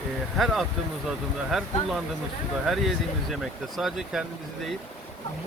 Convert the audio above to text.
Her attığımız adımda, her kullandığımız suda, her yediğimiz yemekte sadece kendimizi değil,